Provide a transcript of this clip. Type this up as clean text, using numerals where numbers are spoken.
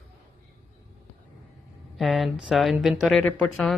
And sa inventory reports, no,